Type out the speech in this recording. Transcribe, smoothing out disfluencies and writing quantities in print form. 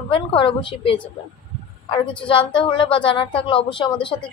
ঘরে বসে পেয়ে যাবেন। আর কিছু জানতে হলে বা জানার থাকলে অবশ্যই আমাদের সাথে।